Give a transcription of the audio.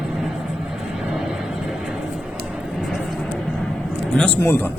মূলধন।